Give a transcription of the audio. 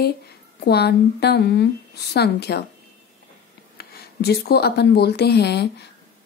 Quantum संख्या, जिसको अपन बोलते हैं।